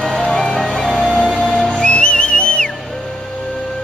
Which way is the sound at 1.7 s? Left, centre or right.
Left.